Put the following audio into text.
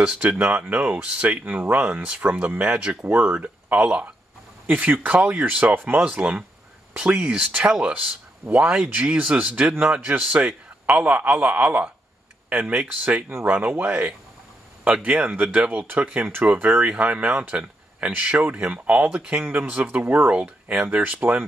Did not know Satan runs from the magic word Allah. If you call yourself Muslim, please tell us why Jesus did not just say Allah, Allah, Allah and make Satan run away. Again, the devil took him to a very high mountain and showed him all the kingdoms of the world and their splendor.